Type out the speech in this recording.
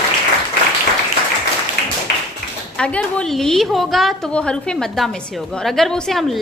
अगर वो ली होगा तो वो हरूफ मद्दा में से होगा, और अगर वो उसे हम